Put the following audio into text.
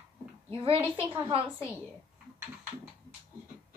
You really think I can't see you?